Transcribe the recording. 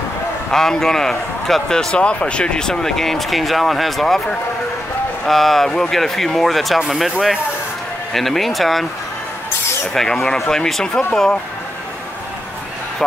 I'm going to cut this off. I showed you some of the games Kings Island has to offer. We'll get a few more that's out in the Midway. In the meantime, I think I'm going to play me some football.